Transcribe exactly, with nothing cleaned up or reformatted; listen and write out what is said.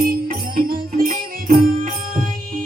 जनसेवे पायी.